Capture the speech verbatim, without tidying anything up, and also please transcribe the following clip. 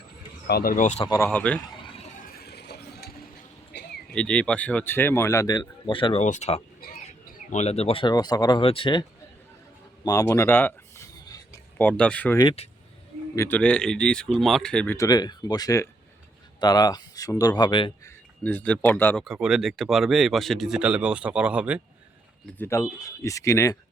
খাওয়া দাওয়ার ব্যবস্থা করা হবে। এই যে এই পাশে হচ্ছে মহিলাদের বসার ব্যবস্থা, মহিলাদের বসার ব্যবস্থা করা হয়েছে। মা বোনেরা পর্দার সহিত ভিতরে এই যে স্কুল মাঠ, এর ভিতরে বসে তারা সুন্দরভাবে নিজেদের পর্দা রক্ষা করে দেখতে পারবে। এই পাশে ডিজিটালের ব্যবস্থা করা হবে, ডিজিটাল স্ক্রিনে।